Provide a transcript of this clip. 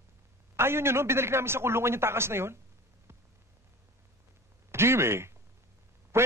Ayaw nyo nun, binalik namin sa kulungan yung takas na yon. Jimmy.